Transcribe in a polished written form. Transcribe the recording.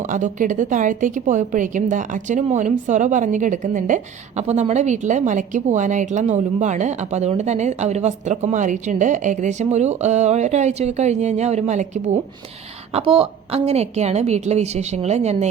അതൊക്കെ എടുത്ത് താഴത്തേക്ക് പോയപ്പോഴേക്കും അച്ഛനും മോനും സൊറ പറഞ്ഞ് കിടക്കുന്നുണ്ട്. അപ്പോൾ നമ്മുടെ വീട്ടിൽ മലയ്ക്ക് പോകാനായിട്ടുള്ള നൊലുമ്പാണ്. അപ്പോൾ അതുകൊണ്ട് തന്നെ അവർ വസ്ത്രമൊക്കെ മാറിയിട്ടുണ്ട്. ഏകദേശം ഒരാഴ്ചയൊക്കെ കഴിഞ്ഞ് കഴിഞ്ഞാൽ അവർ മലയ്ക്ക് പോവും. അപ്പോൾ അങ്ങനെയൊക്കെയാണ് വീട്ടിലെ വിശേഷങ്ങൾ. ഞാൻ